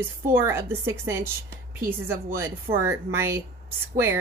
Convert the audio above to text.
Use 4 of the 6-inch pieces of wood for my square.